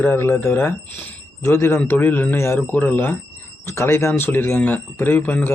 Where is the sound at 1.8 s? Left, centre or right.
Left.